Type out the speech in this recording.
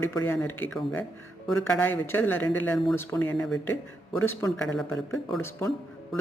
பொடி பொடியாக நறுக்கிக்கோங்க. ஒரு கடாயை வச்சு அதில் 2 இல்லை 3 ஸ்பூன் எண்ணெய் விட்டு 1 ஸ்பூன் கடலைப்பருப்பு, 1 ஸ்பூன்.